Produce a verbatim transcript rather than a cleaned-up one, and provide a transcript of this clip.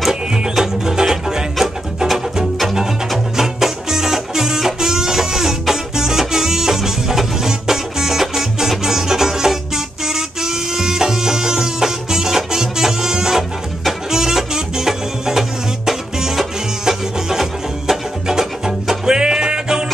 Let's do that rag. We're gonna